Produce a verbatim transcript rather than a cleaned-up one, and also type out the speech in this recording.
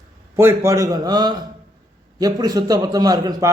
போய் படுக்கணும், எப்படி சுத்தபத்தமாக இருக்குன்னு பா.